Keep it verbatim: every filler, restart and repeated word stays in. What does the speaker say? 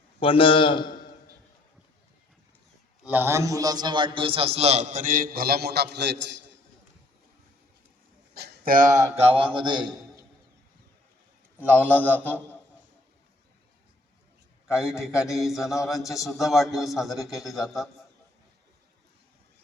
पण लहान मुलाचा वाढदिवस असला तरी एक भला मोठा फ्लेक्स त्या गावामध्ये लावला जातो. काही ठिकाणी जनावरांचे सुद्धा वाढदिवस साजरे केले जातात.